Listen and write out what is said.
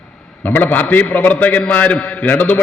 നമ്മളെ പാർട്ടി പ്രവർത്തകന്മാരും ഇടതുപക്ഷ